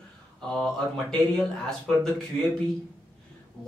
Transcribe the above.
Our material as per the QAP.